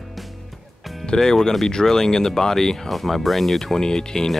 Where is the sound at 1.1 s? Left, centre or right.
Centre.